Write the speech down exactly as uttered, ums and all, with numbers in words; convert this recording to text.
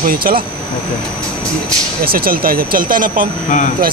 ये चला, ओके, ये ऐसे चलता है, जब चलता है ना पंप हाँ। तो।